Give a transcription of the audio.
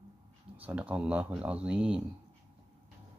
Sadaqallahul azim.